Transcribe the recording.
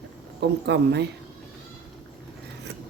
กลมกล่อมไหม